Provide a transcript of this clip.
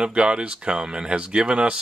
Of God is come and has given us